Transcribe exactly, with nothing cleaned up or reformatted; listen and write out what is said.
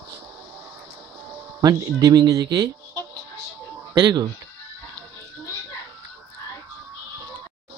মানে ডিম ইংরেজি কি? Very good.